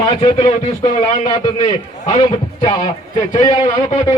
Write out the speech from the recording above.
మా చేతిలో తీసుకున్న లా అండ్ ఆర్డర్ని చేయాలని అనుకోవటం.